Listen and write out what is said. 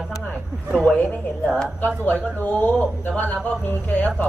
ทั้งไง สวยไม่เห็นเหรอ ก็สวยก็รู้ แต่ว่าเราก็มีแค่แล้วสอง